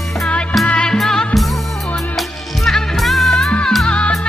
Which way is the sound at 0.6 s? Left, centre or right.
Left.